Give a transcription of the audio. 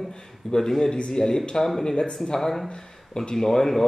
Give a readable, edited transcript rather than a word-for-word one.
über Dinge, die sie erlebt haben in den letzten Tagen. Und die neuen Leute.